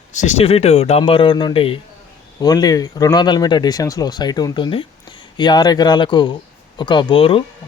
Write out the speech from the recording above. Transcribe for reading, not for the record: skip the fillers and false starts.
60 feet డాంబర్ road నుండి only 200 metre డిస్టెన్స్లో site ఉంటుంది. ఈ 6 ఎకరాలకు ఒక బోరు.